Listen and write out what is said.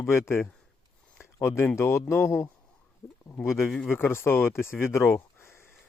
Робити один до одного, буде використовуватись відро.